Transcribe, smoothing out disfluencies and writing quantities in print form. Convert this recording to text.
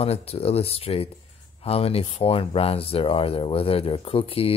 Wanted to illustrate how many foreign brands there are there, whether they're cookies.